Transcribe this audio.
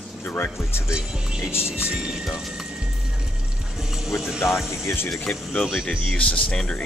Directly to the HTC Evo. With the dock, it gives you the capability to use the standard